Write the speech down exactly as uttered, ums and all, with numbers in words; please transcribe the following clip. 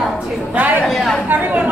Too, right? Yeah. Everyone.